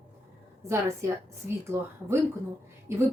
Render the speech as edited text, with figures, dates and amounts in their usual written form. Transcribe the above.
Зараз я світло вимкну, і ви.